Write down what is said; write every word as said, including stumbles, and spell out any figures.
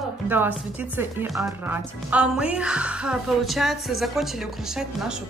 Да, светиться и орать. А мы, получается, закончили украшать нашу